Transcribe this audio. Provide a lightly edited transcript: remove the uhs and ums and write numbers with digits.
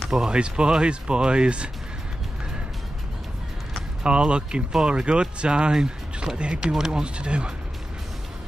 Boys, boys, boys. All looking for a good time. Just let the egg do what it wants to do.